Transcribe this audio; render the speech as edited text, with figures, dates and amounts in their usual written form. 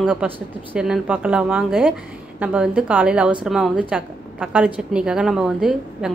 First tips என்னென்னு பார்க்கலாம் வாங்க. நம்ம வந்து காலையில் அவசரமாக வந்து தக்காளி சட்னிக்காக நம்ம வந்து